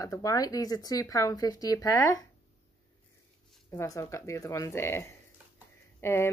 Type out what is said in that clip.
The white, these are £2.50 a pair. I've also got the other ones here.